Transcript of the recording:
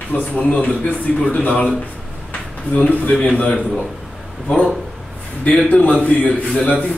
Plus 1 வந்திருக்கு, equal to 4. இது வந்து திரவியம் தான் எடுத்துக்கிறோம். அப்புறம் date, month, year இது எல்லாத்தையும்.